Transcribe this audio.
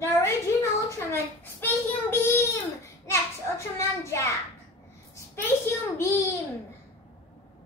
The original Ultraman, Spacium Beam! Next, Ultraman Jack. Spacium Beam!